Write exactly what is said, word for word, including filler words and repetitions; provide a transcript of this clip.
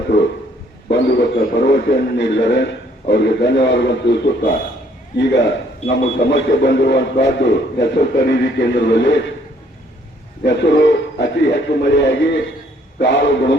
ಬಂದು ಇವತ್ತು ಭರವಸೆಯನ್ನು ನೀಡಿದ್ದಾರೆ. ಅವರಿಗೆ ಧನ್ಯವಾದಗಳನ್ನು ತಿಳಿಸುತ್ತಾ, ಈಗ ನಮ್ಮ ಸಮಸ್ಯೆ ಬಂದಿರುವಂತಹದ್ದು ಹೆಸರು ಖರೀದಿ ಕೇಂದ್ರದಲ್ಲಿ ಹೆಸರು ಅತಿ ಹೆಚ್ಚು ಮಳೆಯಾಗಿ ಕಾಳು ಗುಣ.